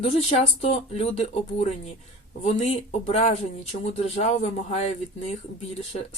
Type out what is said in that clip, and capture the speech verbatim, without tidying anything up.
Дуже часто люди обурені, вони ображені, чому держава вимагає від них більше.